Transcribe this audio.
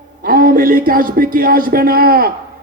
আওয়ামী লীগ আসবে কি আসবে না?